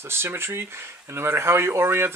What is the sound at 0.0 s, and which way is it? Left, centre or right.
Speech, right.